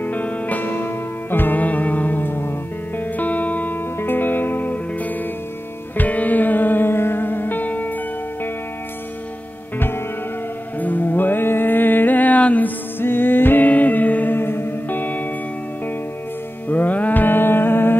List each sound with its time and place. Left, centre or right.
0.0 s music: left
9.8 s music: left
10.8 s music: left
13.0 s music: left
16.6 s music: left